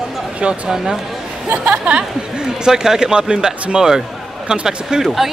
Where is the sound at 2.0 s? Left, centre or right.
Centre.